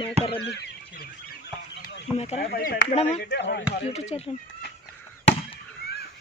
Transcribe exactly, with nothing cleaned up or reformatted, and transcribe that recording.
میں کر رہی، میں کراں بڑا میں YouTube channel.